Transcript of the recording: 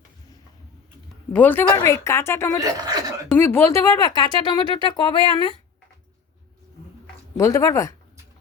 বলতে পারবে এই কাঁচা টমেটো? তুমি বলতে পারবা কাঁচা টমেটোটা কবে আনে? বলতে পারবা?